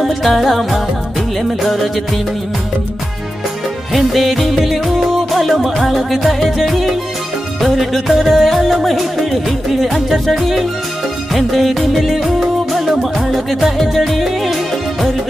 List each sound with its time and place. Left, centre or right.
0.0 s music: centre
3.9 s music: centre